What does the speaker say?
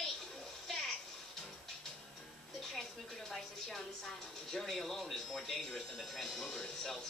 In fact, the transmooker device is here on this island. The journey alone is more dangerous than the transmooker itself.